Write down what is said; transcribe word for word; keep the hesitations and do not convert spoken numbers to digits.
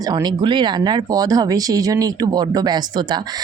অনেকগুলোই রান্নার পদ হবে, সেই জন্য একটু বড্ড ব্যস্ততা।